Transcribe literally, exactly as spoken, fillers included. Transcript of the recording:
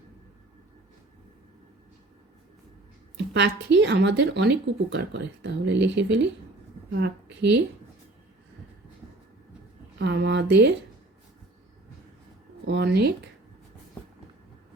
পাখি আমাদের অনেক উপকার করে। তাহলে লিখে ফেলি, পাখি আমাদের অনেক।